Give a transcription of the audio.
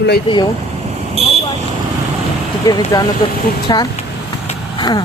तुला इथे येऊन. ठीक आहे मित्रांनो, तर खूप छान.